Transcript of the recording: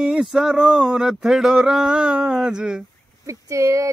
सारो रथड़ो राज। पीछे।